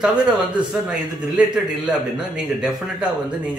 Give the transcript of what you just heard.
தவிர வந்து சார் நான் இதுக்கு ரிலேட்டட் இல்லை அப்படின்னா நீங்கள் டெஃபினட்டாக வந்து நீங்கள்